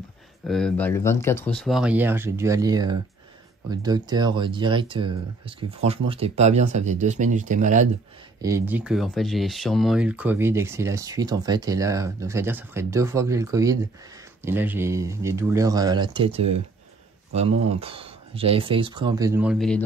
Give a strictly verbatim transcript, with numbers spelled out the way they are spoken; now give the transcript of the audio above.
Euh, bah, le vingt-quatre au soir, hier, j'ai dû aller euh, au docteur euh, direct euh, parce que franchement, j'étais pas bien, ça faisait deux semaines que j'étais malade. Et il dit que en fait, j'ai sûrement eu le Covid et que c'est la suite en fait. Et là, donc ça veut dire que ça ferait deux fois que j'ai le Covid. Et là, j'ai des douleurs à la tête, euh, vraiment, j'avais fait exprès en plus de m'enlever les dents.